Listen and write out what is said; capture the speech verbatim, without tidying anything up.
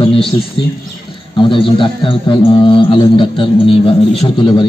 নিয়ে এসেছি। আমাদের একজন ডাক্তার আলম ডাক্তার, উনি ঈশ্বরকুলে বাড়ি।